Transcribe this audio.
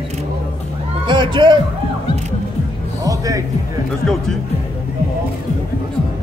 Okay, Jay. All day, TJ. Let's go, T.